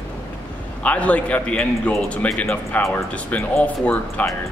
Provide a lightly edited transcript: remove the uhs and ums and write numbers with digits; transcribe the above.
I'd like at the end goal to make enough power to spin all four tires.